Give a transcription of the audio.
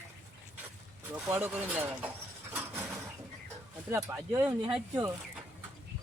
રોકવાડો કરીને લાવવાનો. પેલા પાજો એમ નિહાચો.